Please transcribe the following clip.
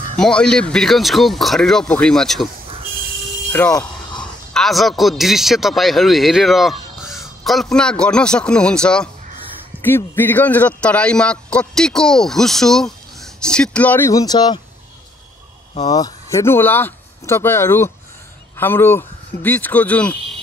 म अहिले वीरगञ्जको घरेरुवा पोखरीमा छु र आजको दृश्य तपाईहरू हेरेर कल्पना गर्न सक्नुहुन्छ कि वीरगञ्ज र तराईमा कतिको हुसु शीतलहरी हुन्छ। हेर्नुहोला तपाईहरू हाम्रो बीचको जुन।